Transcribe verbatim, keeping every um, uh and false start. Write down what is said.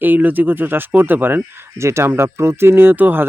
এই লতিকচু চাষ করতে পারেন, যেটা আমরা প্রতিনিয়ত হাজার।